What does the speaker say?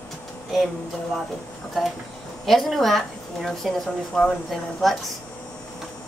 In the lobby. Okay. Here's a new map. If you've never seen this one before when you play Mineplex.